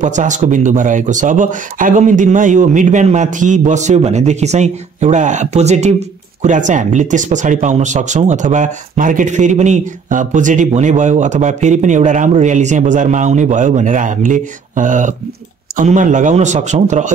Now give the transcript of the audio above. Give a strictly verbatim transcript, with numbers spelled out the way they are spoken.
पचासको बिन्दुमा रहेको छ। अब आगामी दिनमा यो मिड ब्यान्ड माथि बस्यो भनेदेखि चाहिँ एउटा पोजिटिभ कुरा चाहिँ हामीले त्यस पछाडि पाउन सक्छौँ, अथवा मार्केट फेरि पनि पोजिटिभ हुने भयो अथवा फेरि पनि एउटा राम्रो र्याली चाहिँ बजारमा आउने भयो भनेर हामीले अनुमान लगाउन सक्छौँ। तर।